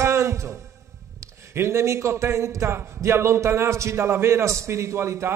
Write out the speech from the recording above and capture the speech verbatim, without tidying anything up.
Santo. Il nemico tenta di allontanarci dalla vera spiritualità.